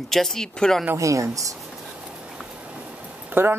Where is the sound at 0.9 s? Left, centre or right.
Right.